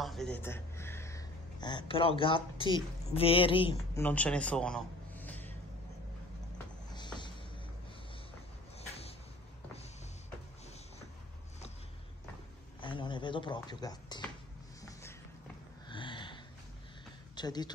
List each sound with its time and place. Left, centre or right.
0.0 s speech: centre
4.0 s a man's voice: centre
6.9 s music: centre
8.7 s cupboard open or close: left
12.8 s speech: centre
14.8 s a sound: centre
17.4 s speech: centre